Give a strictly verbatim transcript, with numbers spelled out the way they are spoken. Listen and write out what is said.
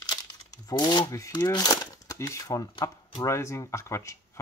Wo, wie viel ich von Uprising, ach Quatsch,